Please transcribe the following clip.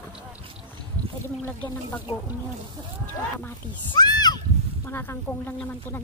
Pwede mong lagyan ng bagoong yun. Tsaka kamatis. Mga kangkong lang naman po.